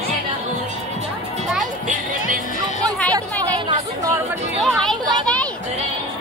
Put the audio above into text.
Guys, say hi to my guys. Normal. Say hi to my guys.